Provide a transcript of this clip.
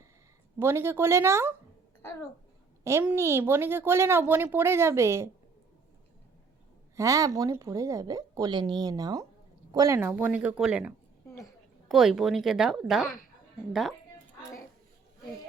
বনিকে কোলে নাও। এমনি বনিকে কোলে নাও, বনি পড়ে যাবে। হ্যাঁ, বনি পড়ে যাবে, কোলে নিয়ে নাও, কোলে নাও, বনিকে কোলে নাও। কই বনিকে দাও, দাও, দাও।